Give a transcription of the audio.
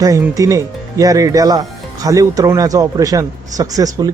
हिमतीने या रेड्याला खाली उतरवण्याचं operation successful.